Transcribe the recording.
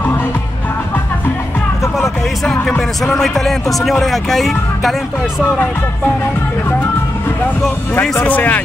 Esto es para los que dicen que en Venezuela no hay talento, señores. Aquí hay talento de sobra, estos panas que le están dando durísimo. 14 años.